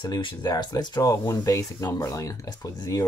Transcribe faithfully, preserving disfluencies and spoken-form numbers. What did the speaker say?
Solutions are. So let's draw one basic number line. Let's put zero.